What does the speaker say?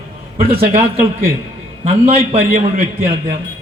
ഇവിടുത്തെ സഖാക്കൾക്ക് നന്നായി പരിചയമുള്ള വ്യക്തിയാണ് അദ്ദേഹം.